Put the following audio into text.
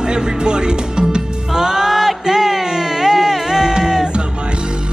Everybody. Fuck this!